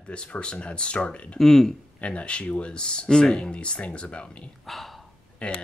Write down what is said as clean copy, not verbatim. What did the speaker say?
This person had started and that she was saying these things about me.